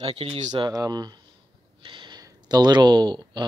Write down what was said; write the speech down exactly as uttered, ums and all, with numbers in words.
I could use the, um, the little, uh,